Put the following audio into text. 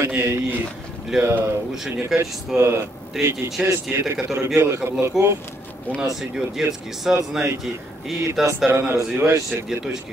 И для улучшения качества третьей части, это которая белых облаков. У нас идет детский сад, знаете, и та сторона развивающаяся, где точки.